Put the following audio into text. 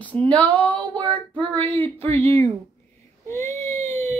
No work parade for you.